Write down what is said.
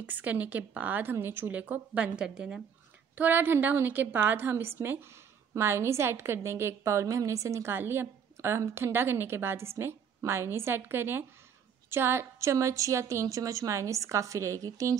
Mix करने के बाद हमने चूल्हे को बंद कर देना है। थोड़ा ठंडा होने के बाद हम इसमें मायोनीज़ ऐड कर देंगे। एक बाउल में हमने इसे निकाल लिया और हम ठंडा करने के बाद इसमें मायोनीज़ ऐड कर रहे हैं। 4 चम्मच या 3 चम्मच मायोनीज़ काफ़ी रहेगी। 3